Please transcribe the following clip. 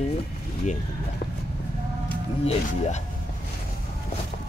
ये लिया, ये लिया।